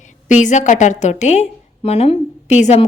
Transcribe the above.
Pizza cutter తోటి మనం pizza.